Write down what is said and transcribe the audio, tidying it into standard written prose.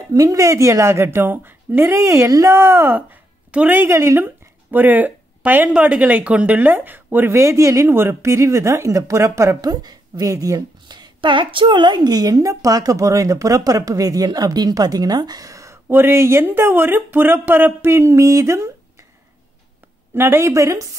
மின்வேதியியல் ஆகட்டும், நிறைய எல்லா துறைகளிலும் ஒரு பயன்பாடுகளை கொண்டுள்ள ஒரு வேதியியலின் ஒரு பிரிவு தான் இந்த புறப்பரப்பு வேதியியல். இப்போ ஆக்சுவலாக இங்கே என்ன பார்க்க போகிறோம் இந்த புறப்பரப்பு வேதியியல் அப்படின்னு பார்த்தீங்கன்னா, எந்த ஒரு புறப்பரப்பின் மீதும் நடைபெறும்